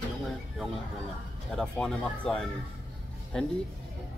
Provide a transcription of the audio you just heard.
Junge, Junge, Junge. Er da vorne macht sein Handy.